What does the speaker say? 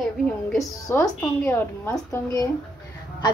भी होंगे, स्वस्थ होंगे और मस्त होंगे। आज।